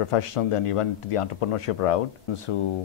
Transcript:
Professional, then you went to the entrepreneurship route. So.